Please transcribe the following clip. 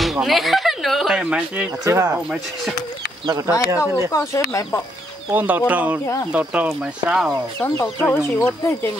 Tay máy chứ, máy chứ. Nó có trâu có sẽ mẹ bỏ. Ôn đầu trâu máy sao? Sống đầu trâu chỉ ô thế.